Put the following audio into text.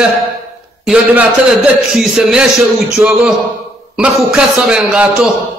Iyo dhibaatada dadkiisa meesha uu joogo markuu ka sabeen qaato.